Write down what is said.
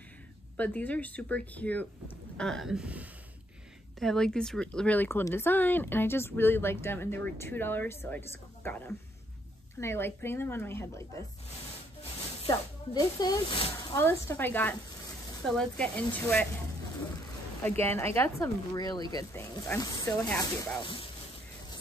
But these are super cute. They have like this really cool design, and I just really liked them, and they were $2, so I just got them. And I like putting them on my head like this. So this is all the stuff I got. So let's get into it. Again, I got some really good things I'm so happy about.